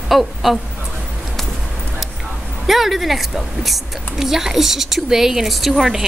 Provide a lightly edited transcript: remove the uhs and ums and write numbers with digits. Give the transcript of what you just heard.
Oh. Now on to the next boat, because the yacht is just too big and it's too hard to handle.